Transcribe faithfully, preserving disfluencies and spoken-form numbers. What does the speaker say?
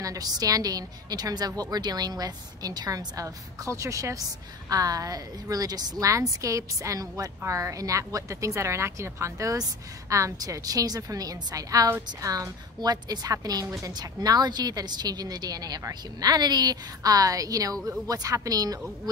Understanding in terms of what we're dealing with in terms of culture shifts, uh, religious landscapes, and what are enact- what the things that are enacting upon those um, to change them from the inside out, um, what is happening within technology that is changing the D N A of our humanity, uh, you know, what's happening.